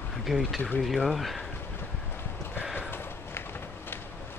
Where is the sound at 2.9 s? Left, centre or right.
Left.